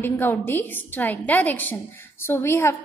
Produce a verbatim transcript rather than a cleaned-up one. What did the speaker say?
Out the strike direction. So we have